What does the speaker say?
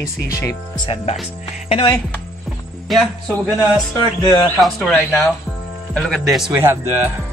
C-shaped setbacks. Anyway, yeah, so we're gonna start the house tour right now. And look at this, we have the